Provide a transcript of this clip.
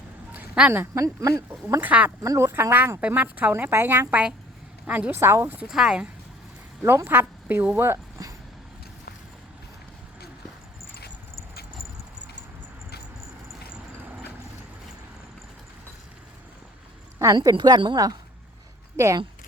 นั่นน่ะ มันขาด มันหลุดข้างล่าง ไปมัดเขาเนี่ย ไปย่างไป นั่นอยู่เสาสุดท้ายนะ ลมพัดปลิวเวอร์ อันเป็นเพื่อนมึงเหรอ แดง